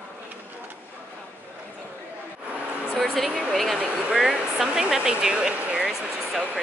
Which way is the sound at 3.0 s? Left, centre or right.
Centre.